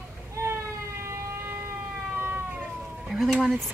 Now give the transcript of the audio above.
I really wanted